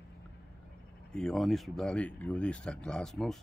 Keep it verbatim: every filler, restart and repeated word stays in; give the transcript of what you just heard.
I oni su dali ljudi saglasnost.